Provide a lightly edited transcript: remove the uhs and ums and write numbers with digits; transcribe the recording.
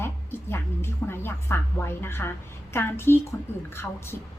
และอีกอย่างหนึ่งที่คุณอยากฝากไว้นะคะ การที่คนอื่นเขาคิด